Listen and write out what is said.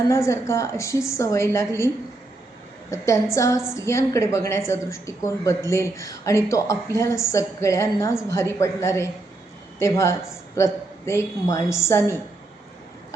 जर का अशीच सवय लागली तर त्यांचा स्त्रियांकडे बघण्याचा दृष्टिकोन बदलेल आणि तो आपल्याला सगळ्यांनाच भारी पडणार आहे. तेव्हा प्रत्येक माणसाने.